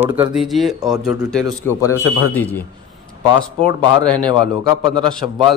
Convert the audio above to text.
कर दीजिए और जो डिटेल उसके ऊपर है उसे भर दीजिए। पासपोर्ट बाहर रहने वालों का 15 शव्वाल।